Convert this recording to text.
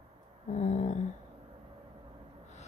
어.